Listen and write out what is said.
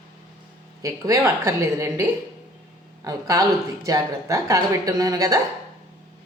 ఎక్కువేం అక్కర్లేదులేండి, అది కాలుద్ది, జాగ్రత్త. కాగబెట్టున్నాను కదా.